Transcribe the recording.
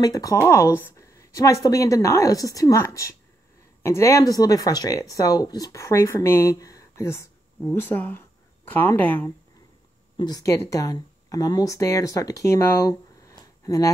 Make the calls. She might still be in denial. It's just too much. And today I'm just a little bit frustrated. So just pray for me. I just woosah, calm down, and just get it done. I'm almost there to start the chemo. And then